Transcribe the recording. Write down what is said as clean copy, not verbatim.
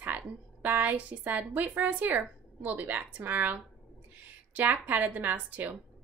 Head. "Bye," she said. "Wait for us here. We'll be back tomorrow." Jack patted the mouse too.